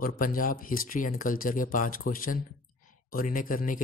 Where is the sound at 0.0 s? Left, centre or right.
Left.